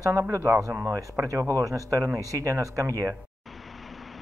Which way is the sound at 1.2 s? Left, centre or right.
Right.